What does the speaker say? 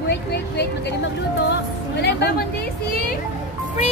Wait, wait, wait. Magaling magluto. Walang iba kundi si